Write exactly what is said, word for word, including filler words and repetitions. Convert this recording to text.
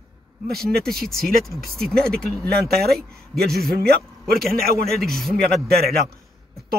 ما شفنا حتى شي تسهيلات باستثناء ديك l'intérêt ديال جوج في المية، ولكن حنا عاونا على ديك جوج في المية غدار على.